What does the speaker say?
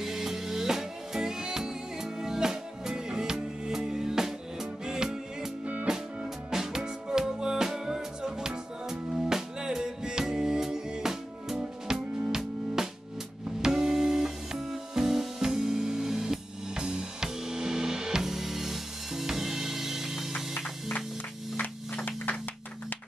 Let it be, let it be, let it be. Whisper words of wisdom, let it be.